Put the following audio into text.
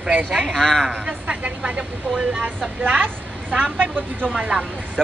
Fresh eh. Ha. Kita start daripada pukul 11 sampai pukul 7 malam.